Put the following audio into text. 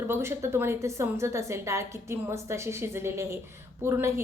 तर बघू शकता, तुम्हाला इथे समजत असेल डाळ किती मस्त अशी शिजलेली आहे पूर्ण ही.